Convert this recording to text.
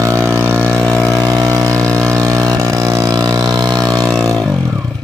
(no speech)